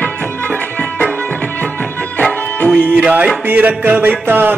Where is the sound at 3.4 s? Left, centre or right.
Right.